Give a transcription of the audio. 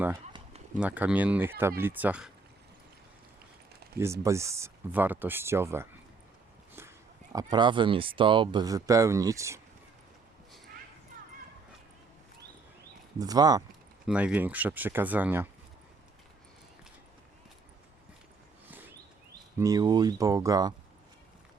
Na kamiennych tablicach jest bezwartościowe. A prawem jest to, by wypełnić dwa największe przykazania. Miłuj Boga.